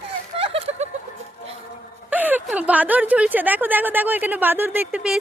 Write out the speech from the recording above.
বাদর ঝুলছে, দেখো দেখো দেখো, এখানে বাদর দেখতে পেয়েছি।